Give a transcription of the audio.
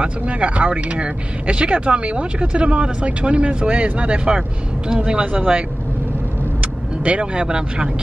It took me like an hour to get here. And she kept telling me, why don't you go to the mall? That's like 20 minutes away. It's not that far. I'm thinking to myself, like, they don't have what I'm trying to